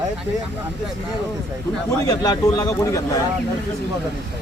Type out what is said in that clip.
साहेब, ते आमचे सिनियर होते साहेब. तुम्ही कोणी घेतला टोल नाका? कोणी घेतला? नरसी विभागाने साहेब.